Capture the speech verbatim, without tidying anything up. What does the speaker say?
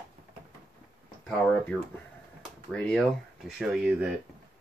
Power up your radio to show you that.